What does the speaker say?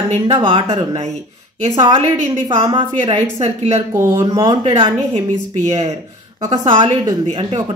నిండా వాటర్ ఉన్నాయి. A solid in the form of a right circular cone mounted on a hemisphere. ఒక solid ఉంది అంటే ఒక